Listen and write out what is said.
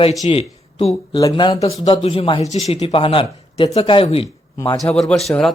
करायची आहे. तू लग्नानंतर सुद्धा तुझी माहेरची शेती पाहणार, त्याचं काय होईल? माझ्याबरोबर शहरात.